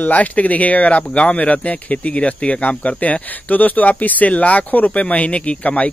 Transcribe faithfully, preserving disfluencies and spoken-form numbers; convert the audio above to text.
Last तक देखिएगा। अगर आप गांव में रहते हैं, खेती गृहस्थी का काम करते हैं, तो दोस्तों आप इससे लाखों रुपए महीने की कमाई।